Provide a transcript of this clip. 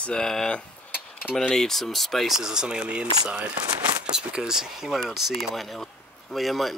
I'm going to need some spaces or something on the inside, just because you might be able to see, you might not. Well, you might.